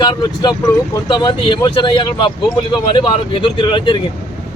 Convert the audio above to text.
వచ్చినప్పుడు కొంతమంది ఎమోషన్ అయ్యి అక్కడ మా భూములు ఇవ్వమని వారికి ఎదురు తిరగడం జరిగింది.